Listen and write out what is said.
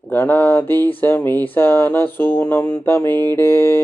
గణాధీశమీశానసూనం తమీడే.